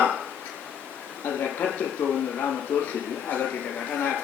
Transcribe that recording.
ಅದರ ಕರ್ತೃತ್ವವನ್ನು ರಾಮ ತೋರಿಸಿದ್ವಿ. ಅಘಟಿತ ಘಟನಾ.